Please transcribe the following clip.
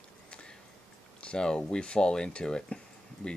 So we fall into it. We